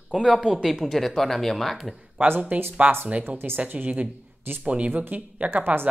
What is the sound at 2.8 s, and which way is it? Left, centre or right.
Speech, right.